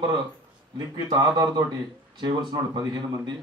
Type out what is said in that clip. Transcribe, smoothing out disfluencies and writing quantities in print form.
Link with Aadhaar తోటి చేయవలసిన వాళ్ళు 15 మంది.